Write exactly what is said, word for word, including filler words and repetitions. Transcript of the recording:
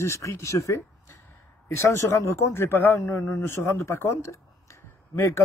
Esprits qui se fait. Et sans se rendre compte, les parents ne, ne, ne se rendent pas compte. Mais quand